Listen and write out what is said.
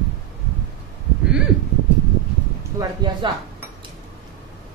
Luar biasa.